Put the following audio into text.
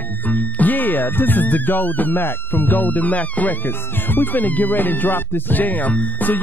Yeah, this is the Golden Mac from Golden Mac Records. We finna get ready and drop this jam. So.